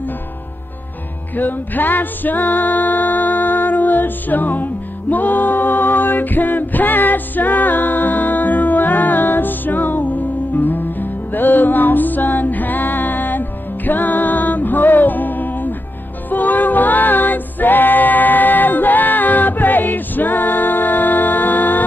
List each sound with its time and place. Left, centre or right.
1.3 s music: left
5.1 s a capella: left
16.3 s music: left